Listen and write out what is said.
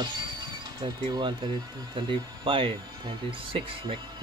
21, 22, 25, 26.